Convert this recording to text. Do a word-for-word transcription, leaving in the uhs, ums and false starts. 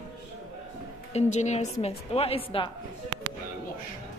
Engineer Smith. What is that? Uh, wash.